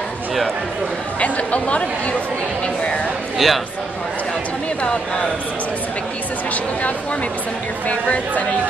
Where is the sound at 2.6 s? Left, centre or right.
Left.